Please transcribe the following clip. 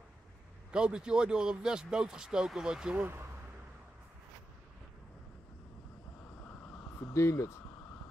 Ik hoop dat je ooit door een wesp doodgestoken wordt, jongen. Verdien het.